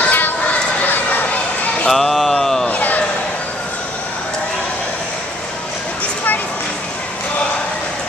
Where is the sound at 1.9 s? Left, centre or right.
Centre.